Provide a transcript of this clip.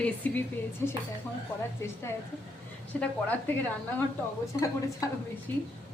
Recipe পেয়েছে, সেটা এখন করার চেষ্টায় আছে। সেটা করার থেকে রান্নাঘরটা অগোছালো করেছে আরও বেশি।